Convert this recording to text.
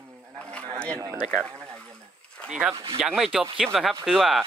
บรรยากาศ นี่ครับยังไม่จบคลิปนะครับ คือว่า